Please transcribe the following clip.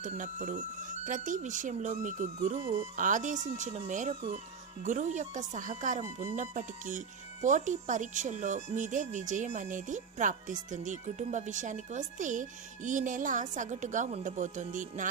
తున్నప్పుడు ప్రతి విషయంలో మీకు గురువు ఆదేశించిన మేరకు గురువు యొక్క సహకారం ఉన్నప్పటికీ పోటీ పరీక్షల్లో మీదే విజయం అనేది ప్రాప్తిస్తుంది. కుటుంబ విషయానికి వస్తే ఈ నెల సగటుగా ఉండబోతుంది.